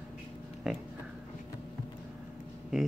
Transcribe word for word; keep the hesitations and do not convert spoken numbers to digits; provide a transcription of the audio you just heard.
Hey.